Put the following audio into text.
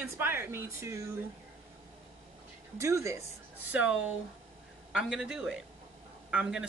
Inspired me to do this. So I'm gonna do it. I'm gonna